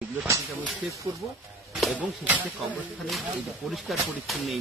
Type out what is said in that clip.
এগুলো থেকে যেমন সেভ করব এবং সে সাথে কবরস্থানের এই যে পরিষ্কার পরিচ্ছন্ন।